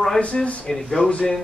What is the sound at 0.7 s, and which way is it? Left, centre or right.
Speech, left.